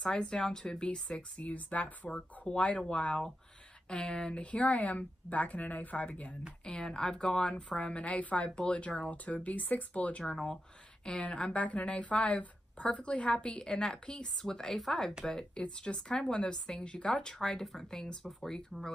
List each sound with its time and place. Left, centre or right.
0.0 s speech: left
1.5 s speech: left
2.0 s speech: left
6.6 s speech: left
7.9 s speech: left
10.2 s a woman's voice: centre
11.1 s speech: left
13.6 s a woman's voice: centre
15.5 s speech: left